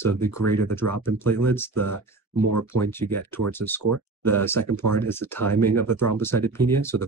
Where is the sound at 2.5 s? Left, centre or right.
Right.